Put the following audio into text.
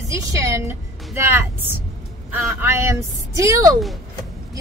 Position that I am still,